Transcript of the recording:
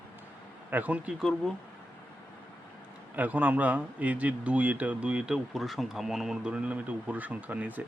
এখন কি করব? এখন আমরা এই যে 2, এটা 2, এটা উপরের সংখ্যা, মনে মনে ধরে নিলাম এটা উপরের সংখ্যা, নিচে।